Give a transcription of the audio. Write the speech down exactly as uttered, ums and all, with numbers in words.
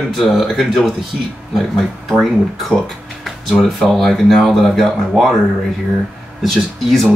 Uh, I couldn't deal with the heat. Like my brain would cook is what it felt like. And now that I've got my water right here, it's just easily.